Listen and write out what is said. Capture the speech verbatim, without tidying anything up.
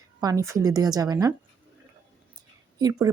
পানি ফেলে দেওয়া যাবে না। এরপরে।